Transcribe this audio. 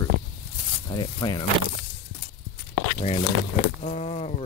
I didn't plant them. It's random. But